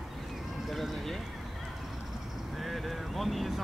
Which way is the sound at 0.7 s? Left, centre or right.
Centre.